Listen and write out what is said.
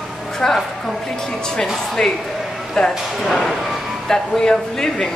Craft completely translate that way of living.